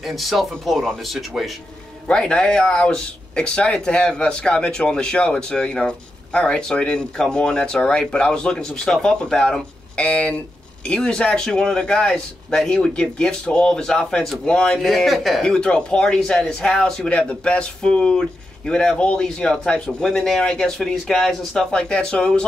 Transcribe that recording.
And self-implode on this situation. Right, and I was excited to have Scott Mitchell on the show. It's, you know, all right, so he didn't come on, that's all right. But I was looking some stuff up about him, and he was actually one of the guys that he would give gifts to all of his offensive linemen. Yeah. He would throw parties at his house. He would have the best food. He would have all these, you know, types of women there, I guess, for these guys and stuff like that. So it was